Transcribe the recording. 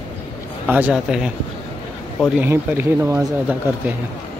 आ जाते हैं और यहीं पर ही नमाज़ अदा करते हैं।